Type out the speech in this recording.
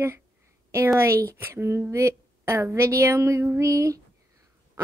A video movie.